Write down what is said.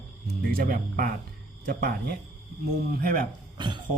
หรือจะแบบปาดจะปาดเงี้ยมุมให้แบบโค้